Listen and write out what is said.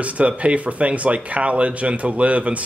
To pay for things like college and to live and